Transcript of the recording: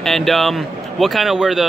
And what kind of were the